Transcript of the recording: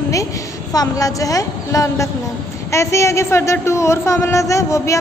हमने फार्मूला जो है लर्न रखना है। ऐसे ही आगे फर्दर टू और फार्मूलाज है, वो भी।